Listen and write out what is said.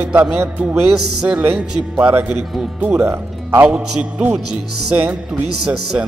Aproveitamento excelente para a agricultura. Altitude 160